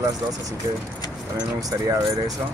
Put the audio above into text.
Las dos, así que también me gustaría ver eso.